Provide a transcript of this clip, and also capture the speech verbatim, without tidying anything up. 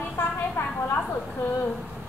ที่ตั้งให้แฟนคนล่าสุดคือ